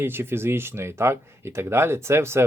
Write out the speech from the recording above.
чи фізичної, так, і так далі. Це все.